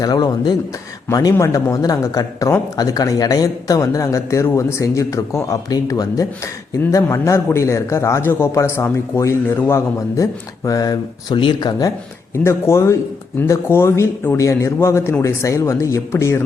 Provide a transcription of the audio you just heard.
செலவில் வந்து மணிமண்டபம் வந்து நாங்கள் கட்டுறோம், அதுக்கான இடத்த வந்து நாங்கள் தேர்வு வந்து செஞ்சிட்ருக்கோம் அப்படின்ட்டு வந்து இந்த மன்னார்குடியில் இருக்க ராஜகோபாலசாமி கோயில் நிர்வாகம் வந்து சொல்லியிருக்காங்க. இந்த கோவிலுடைய நிர்வாகத்தினுடைய செயல் வந்து எப்படி